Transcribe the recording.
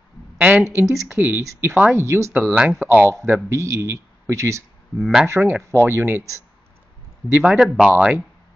And in this case, if I use the length of the BE, which is measuring at 4 units, divided by